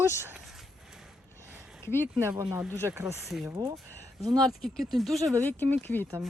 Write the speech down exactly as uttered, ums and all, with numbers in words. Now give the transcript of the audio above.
Квітне вона дуже красиво. Зонартики квітнуть дуже великими квітами.